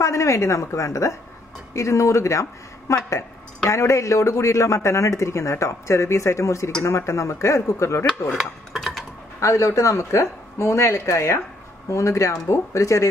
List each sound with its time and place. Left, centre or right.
0.0 s a man's voice: left
8.3 s dishes: centre
9.4 s a man's voice: left